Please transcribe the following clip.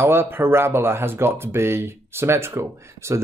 Our parabola has got to be symmetrical. So